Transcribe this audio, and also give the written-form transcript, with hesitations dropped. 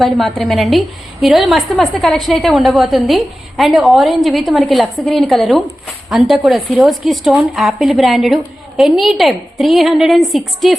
రూపాయలు మాత్రమేనండి. ఈరోజు మస్తు మస్తు కలెక్షన్ అయితే ఉండబోతుంది. And orange with మనకి Lux green colour, అంతా కూడా Swarovski stone, Apple branded. Any time 360.